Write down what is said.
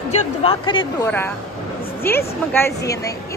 Идет два коридора. Здесь магазины и